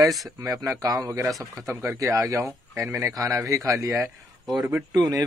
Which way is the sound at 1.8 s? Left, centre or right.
Right.